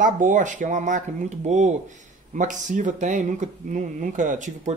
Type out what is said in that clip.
Da Bosch, que é uma máquina muito boa. Maxiva tem, nunca tive